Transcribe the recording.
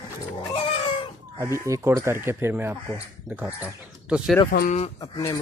तो अभी एक और करके फिर मैं आपको दिखाता हूँ। तो सिर्फ हम अपने।